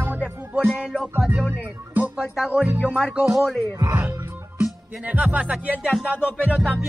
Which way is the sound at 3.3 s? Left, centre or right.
Centre.